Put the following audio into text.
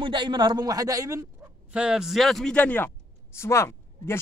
دائما هربوا موحى دائما في الزيارات الميدانية، سواء ديال.